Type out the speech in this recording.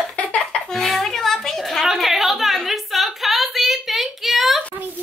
Okay, hold on. They're so cozy. Thank you.